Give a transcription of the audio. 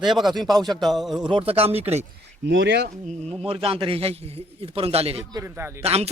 हे बघा, तुम्ही पाहू शकता रोडचं काम इकडे मोर्याचं अंतर हे इथपर्यंत आलेले आहे. इथपर्यंत आले. तर आमचं.